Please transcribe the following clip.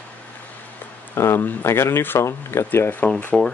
I got a new phone, got the iPhone 4.